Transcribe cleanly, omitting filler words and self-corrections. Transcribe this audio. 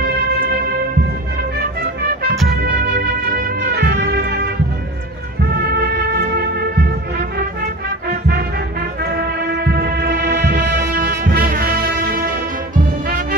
(no speech)